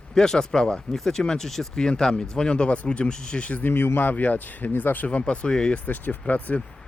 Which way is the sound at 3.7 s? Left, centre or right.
Left.